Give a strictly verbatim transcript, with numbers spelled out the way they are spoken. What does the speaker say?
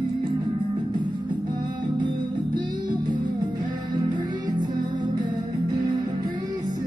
I will do her every town and every city.